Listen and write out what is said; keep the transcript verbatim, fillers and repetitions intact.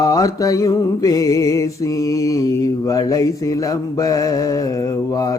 வார்த்தையும் பேசி வளை சிலம்ப.